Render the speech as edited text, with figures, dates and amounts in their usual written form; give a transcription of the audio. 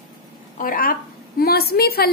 और आप मौसमी फल।